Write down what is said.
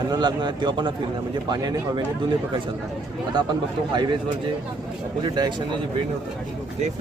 लागणार आहे तेव्हा पण हा फिरणार, म्हणजे पाणी आणि हवेने दोन्ही प्रकार चालणार. आता आपण बघतो हायवेजवर जे अपोजिट डायरेक्शनने जे विंड होतं ते.